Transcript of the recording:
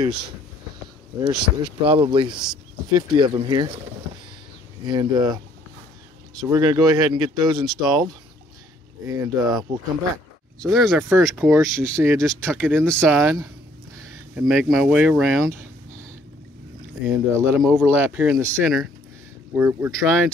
There's probably 50 of them here. And so we're going to go ahead and get those installed, and we'll come back. So there's our first course. You see, I just tuck it in the side and make my way around and let them overlap here in the center. We're trying